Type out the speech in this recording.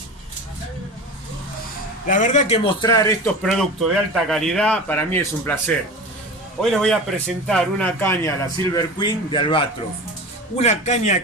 La verdad que mostrar estos productos de alta calidad para mí es un placer. Hoy les voy a presentar una caña, la Silver Queen de Albatros. Una caña.